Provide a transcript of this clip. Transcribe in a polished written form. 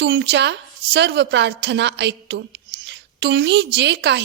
तुमच्या सर्व प्रार्थना ऐकतो. तुम्ही जे काही.